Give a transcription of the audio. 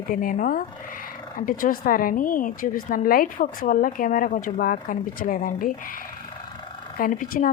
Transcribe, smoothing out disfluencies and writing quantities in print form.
అయితే నేను అంటే చూస్తారని చూపిస్తున్నాను. లైట్ ఫోకస్ వల్ల కెమెరా కొంచెం బాగా కనిపించలేదండి. కనిపించిన.